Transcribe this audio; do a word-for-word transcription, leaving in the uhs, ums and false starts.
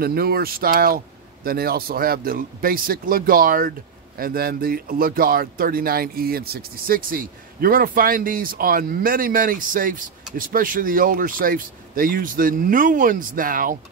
The newer style. Then they also have the basic LaGard, and then the LaGard thirty-nine E and sixty-six E. You're gonna find these on many, many safes, especially the older safes. They use the new ones now.